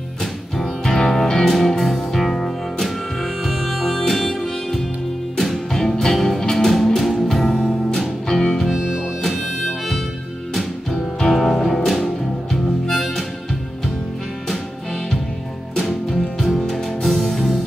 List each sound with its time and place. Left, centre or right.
0.2 s music: centre
7.4 s music: centre
10.5 s music: centre
16.1 s music: centre